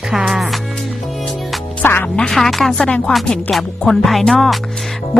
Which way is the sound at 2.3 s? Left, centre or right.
Centre.